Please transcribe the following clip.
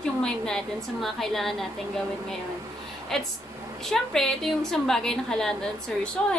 Yung mind natin sa mga kailangan natin gawin ngayon. It's, syempre, ito yung isang bagay na kailangan natin seryosohin.